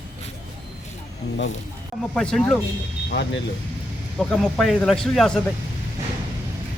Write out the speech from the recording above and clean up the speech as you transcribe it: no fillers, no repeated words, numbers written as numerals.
30 సెంట్లు. 6 నెలలు. ఒక 35 లక్షలు చేస్తుంది.